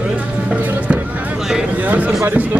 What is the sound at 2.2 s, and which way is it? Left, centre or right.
Speech, right.